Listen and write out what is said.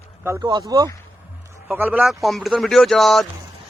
কালকেও আসবো সকালবেলা কম্পিটিশন ভিডিও। যারা।